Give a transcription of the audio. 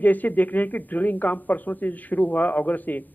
जैसे देख रहे हैं कि ड्रिलिंग काम परसों से शुरू हुआ अगर से।